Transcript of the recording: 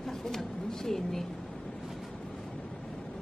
Aku nak kencing ni.